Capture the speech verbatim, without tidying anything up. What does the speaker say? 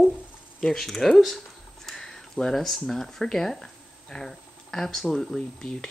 There she goes. Let us not forget our absolutely beautiful.